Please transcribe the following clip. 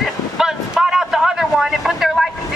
Funds bought out the other one and put their life in